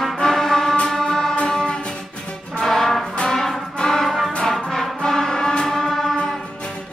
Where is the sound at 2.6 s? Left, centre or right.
Centre.